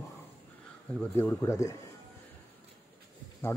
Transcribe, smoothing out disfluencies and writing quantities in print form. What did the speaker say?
అదిగో దేవుడు కూడా అదే.